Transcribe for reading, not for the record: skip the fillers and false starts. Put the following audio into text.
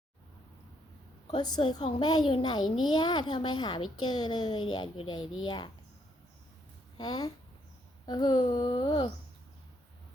คนสวยของแม่อยู่ไหนเนี่ยทำไมหาไม่เจอเลยเนี่ยอยู่ไหนเนี่ย ฮะ โอ้โห